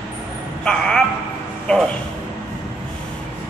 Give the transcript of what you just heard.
Up.